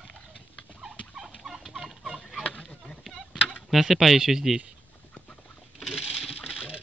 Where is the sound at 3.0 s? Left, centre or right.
Centre.